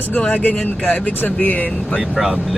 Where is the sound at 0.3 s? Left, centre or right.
Left.